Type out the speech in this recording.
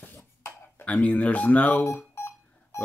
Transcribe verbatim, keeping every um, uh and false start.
I mean, there's no...